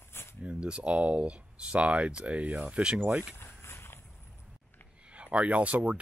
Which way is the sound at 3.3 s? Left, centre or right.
Left.